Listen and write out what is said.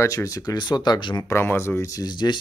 Поворачиваете колесо, также промазываете здесь.